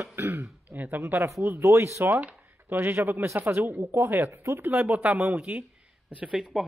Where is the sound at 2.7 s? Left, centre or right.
Right.